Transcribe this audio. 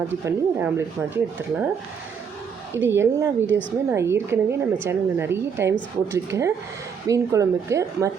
மாதிரி பண்ணி ஒரு ஆம்லேட் மாதிரி எடுத்துடலாம். இது எல்லா வீடியோஸுமே நான் ஏற்கனவே நம்ம சேனலில் நிறைய டைம்ஸ் போட்டிருக்கேன். மீன் குழம்புக்கு.